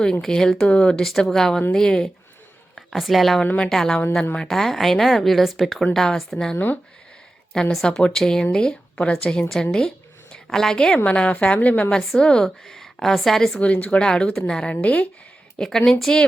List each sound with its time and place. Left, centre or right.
0.2 s a woman's voice: centre
2.7 s a woman's voice: centre; by 11.9 s left
11.9 s a woman's voice: centre
13.6 s a woman's voice: left
15.5 s a woman's voice: centre